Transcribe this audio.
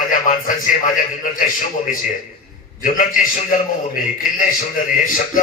माझ्या माणसाची, माझ्या जुन्नरच्या शिवभूमीची आहे. जुन्नरची शिवजन्मभूमी, किल्ले शिवनेरी हे शब्द.